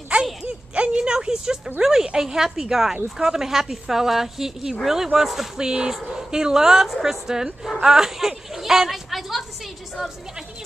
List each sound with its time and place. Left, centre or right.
0.7 s a sound: right
1.8 s speech: centre
5.6 s speech: right; by 9.4 s centre